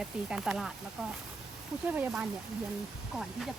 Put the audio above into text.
ตรีการตลาด แล้วก็ ผู้ช่วยพยาบาลเนี่ยเรียนก่อนที่จะ